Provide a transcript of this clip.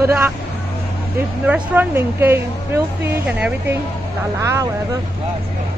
The restaurant Mingkei, grilled fish and everything, lala, whatever.